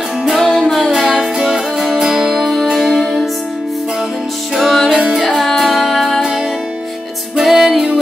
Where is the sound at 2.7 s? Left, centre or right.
Centre.